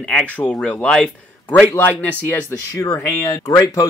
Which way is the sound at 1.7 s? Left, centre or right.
Left.